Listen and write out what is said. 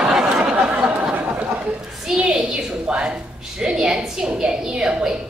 新韵艺术团10年庆典音乐会。